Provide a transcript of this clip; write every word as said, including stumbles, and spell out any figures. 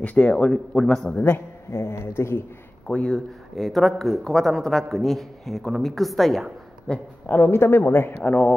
しておりますのでね、えー、ぜひこういうトラック、小型のトラックにこのミックスタイヤ、ね、あの見た目もね、あの